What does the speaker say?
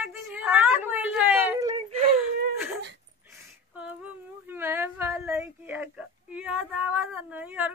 एक दिन हेरा गइल रहे। अब मुँह में बालकिया का याद आवाज नहीं और।